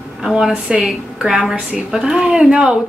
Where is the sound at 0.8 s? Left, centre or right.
Centre.